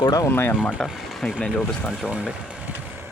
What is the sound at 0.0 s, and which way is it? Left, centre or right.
Speech, left.